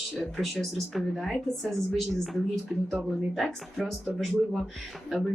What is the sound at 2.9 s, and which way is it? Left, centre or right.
Speech, centre.